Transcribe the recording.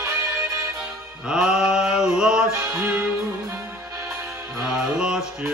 I lost you, I lost you.